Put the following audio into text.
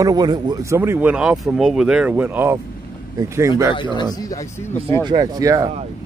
Wonder when somebody went off from over there, went off and came back on. I seen the You see tracks, yeah.